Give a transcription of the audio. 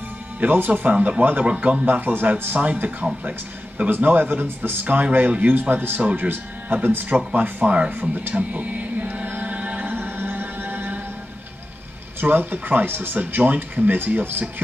It also found that while there were gun battles outside the complex, there was no evidence the skyrail used by the soldiers had been struck by fire from the temple. Throughout the crisis, a joint committee of security